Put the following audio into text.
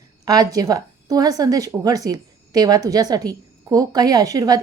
आज जेव्हा तू हा संदेश उघडशील तेव्हा तुझ्यासाठी खूप काही आशीर्वाद.